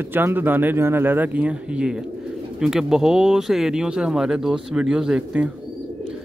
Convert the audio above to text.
चंद दाने जो है ना अलहदा किए हैं, ये है क्योंकि बहुत से एरियो से हमारे दोस्त वीडियोस देखते हैं।